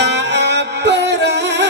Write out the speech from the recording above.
Apa.